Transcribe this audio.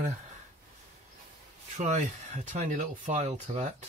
Try a tiny little file to that.